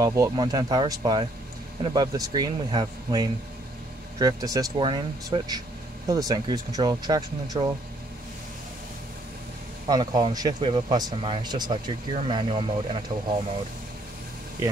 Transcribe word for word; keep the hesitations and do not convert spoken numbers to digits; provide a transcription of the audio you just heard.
twelve volt one ten power supply, and above the screen we have lane drift assist warning switch, hill descent cruise control, traction control. On the column shift we have a plus and minus to select your gear manual mode and a tow haul mode.